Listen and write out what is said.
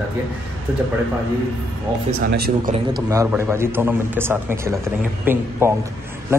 जाती है। तो जब बड़े पाजी ऑफिस आना शुरू करेंगे तो मैं और बड़े पाजी दोनों मिलकर साथ में खेला करेंगे पिंग पोंग।